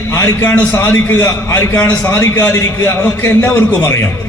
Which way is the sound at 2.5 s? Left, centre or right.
Left.